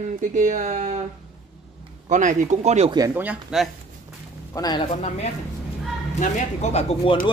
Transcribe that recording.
Con này thì cũng có điều khiển các bác nhá. Đây. Con này là con 5m. 5m thì có cả cục nguồn luôn.